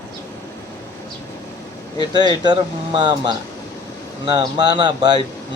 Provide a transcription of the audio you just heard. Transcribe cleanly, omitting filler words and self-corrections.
এটা এটার মামা না, মা না ভাই।